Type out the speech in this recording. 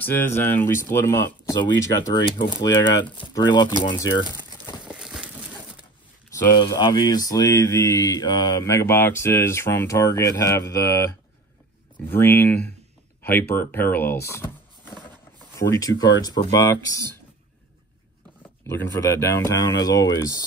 And we split them up. So we each got three. Hopefully I got three lucky ones here. So obviously the Megaboxes from Target have the green hyper parallels. 42 cards per box. Looking for that downtown as always.